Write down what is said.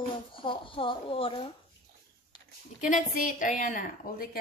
Of hot, hot water. You cannot see it, Ariana. All they can.